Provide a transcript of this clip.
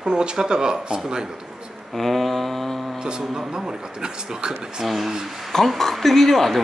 この落ち方が少ないんだと思うんですよ。ただその何割かっていうのはちょっと分かんないです。感覚的にはでも。